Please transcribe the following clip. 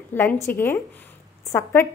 ಲಂಚಿಗೆ ಸಖತ್.